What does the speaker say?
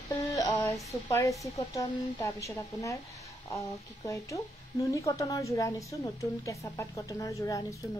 Super AC cotton, তাৰপিছত আপোনাৰ কি কয় এইটো, নুনি কটনৰ যোৰা আনিছোঁ, নতুন কেঁচাপাত কটনৰ যোৰা আনিছোঁ।